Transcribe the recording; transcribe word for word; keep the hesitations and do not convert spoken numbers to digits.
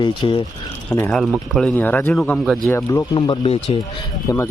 છે અને હાલ મગફળીની હરાજીનું કામકાજ જે આ બ્લોક નંબર બે છે તેમાં.